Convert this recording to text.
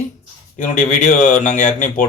இதனுடைய வீடியோ நாங்கள் ஏற்கனவே போட்டு.